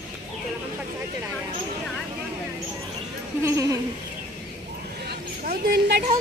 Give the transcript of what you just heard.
चलो हम प्रसाद चढ़ाया। बहुत दिन बैठो।